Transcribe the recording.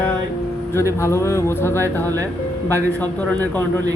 যদি ভালোভাবে বোঝা যায় তাহলে বাকি সব ধরনের কন্ট্রোলিং।